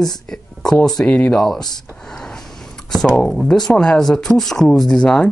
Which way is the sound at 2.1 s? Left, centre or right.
Centre.